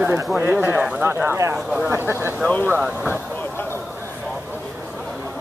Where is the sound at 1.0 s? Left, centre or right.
Right.